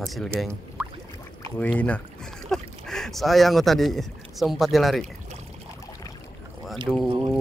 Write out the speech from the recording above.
Hasil, geng. Wih, nah. Sayang tadi sempat dia lari. Waduh.